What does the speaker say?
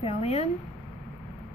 Fell in.